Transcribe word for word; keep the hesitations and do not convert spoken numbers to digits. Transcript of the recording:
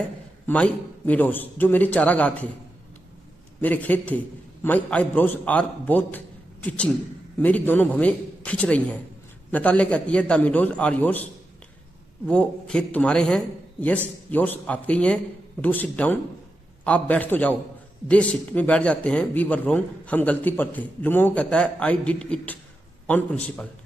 माई meadows, जो मेरे चारागाह थे, मेरे खेत थे। My eyebrows are both twitching, मेरी दोनों भवें खिंच रही हैं। नतालिया कहती है, the meadows are yours, वो खेत तुम्हारे हैं। यस, योर्स, आपके ही हैं। Do sit down, आप बैठ तो जाओ। They sit, में बैठ जाते हैं। We were wrong, हम गलती पर थे। लुमोव कहता है, I did it on principle.